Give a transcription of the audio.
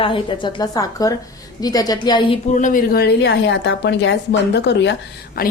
आहे. त्याच्यातला साखर जी त्याच्यातली आहे ही पूर्ण विरघळलेली आहे. आता आपण गॅस बंद करूया आणि.